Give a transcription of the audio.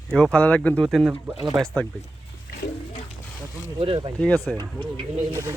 এও ফালা রাখবেন, 2-3 দিন বাইশ থাকবে, ঠিক আছে।